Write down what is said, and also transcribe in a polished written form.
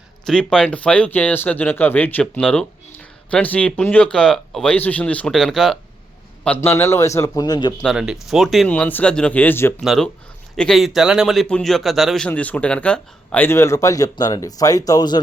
3.5 కేఎస్గా దీని యొక్క వెయిట్ చెప్తున్నారు. ఫ్రెండ్స్, ఈ పుంజు యొక్క వయసు విషయం తీసుకుంటే కనుక 14 నెలల వయసు గల పుంజు అని చెప్తున్నారండి. 14 మంత్స్గా దీని యొక్క ఏజ్ చెప్తున్నారు. ఇక ఈ తెల్ల నెమలి పుంజు యొక్క ధర విషయం తీసుకుంటే కనుక 5,000 రూపాయలు చెప్తున్నారండి. 5,000.